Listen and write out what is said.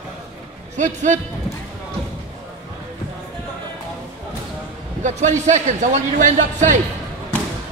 Sweep, sweep. You've got 20 seconds. I want you to end up safe.